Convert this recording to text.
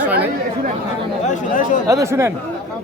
শুনেন।